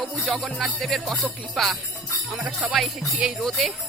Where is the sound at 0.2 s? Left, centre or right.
Centre.